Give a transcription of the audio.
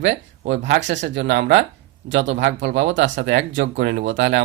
ওই ভাগশেষের জন্য আমরা যত ভাগফল পাবো তার সাথে 1 যোগ করে নেব। তাহলে।